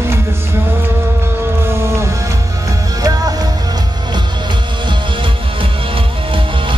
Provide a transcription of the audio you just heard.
でしょう。